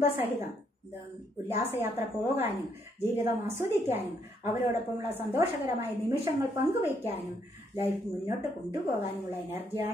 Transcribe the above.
കുടുംബസഹിതം ഉല്ലാസയാത്ര പോകാനും ജീവിതം ആസ്വദിക്കാനും അവരോടൊപ്പമുള്ള സന്തോഷകരമായ നിമിഷങ്ങൾ പങ്കുവയ്ക്കാനും ലൈഫ് മുന്നോട്ട് കൊണ്ടുപോകാനുമുള്ള എനർജിയാണ്.